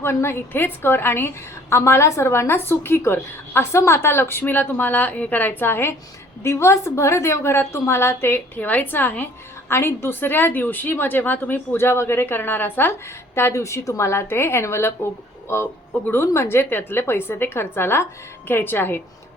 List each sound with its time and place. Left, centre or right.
0.0 s a woman's voice: left